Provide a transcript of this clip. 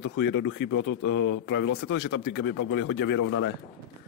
Trochu jednoduchý, projevilo se to, že tam ty gemy pak byly hodně vyrovnané.